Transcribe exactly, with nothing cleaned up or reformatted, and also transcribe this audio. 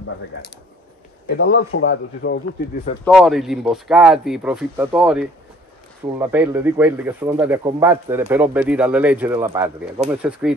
Barricata. E dall'altro lato ci sono tutti i disertori, gli imboscati, i profittatori sulla pelle di quelli che sono andati a combattere per obbedire alle leggi della patria, come c'è scritto.